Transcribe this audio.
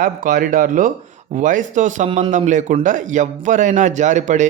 కారిడార్లో వయసుతో సంబంధం లేకుండా ఎవరైనా జారిపడే.